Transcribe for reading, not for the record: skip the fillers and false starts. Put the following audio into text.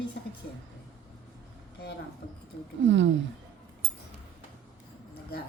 May sakit siyempre. Kaya lang, pag itutuloy, nag.